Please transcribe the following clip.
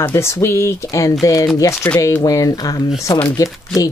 this week, and then yesterday when someone gave